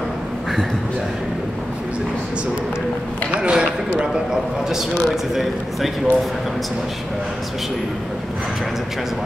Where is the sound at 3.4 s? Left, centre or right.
Centre.